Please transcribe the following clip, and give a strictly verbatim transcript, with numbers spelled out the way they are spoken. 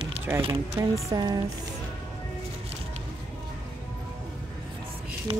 Dragon Princess. That's cute.